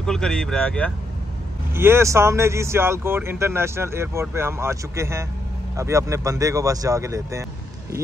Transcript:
बिल्कुल करीब रह गया। ये सामने जी सियालकोट इंटरनेशनल एयरपोर्ट पे हम आ चुके हैं। अभी अपने बंदे को बस जाके लेते हैं।